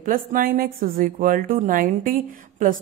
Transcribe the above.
Plus 9x is equal to 90 plus.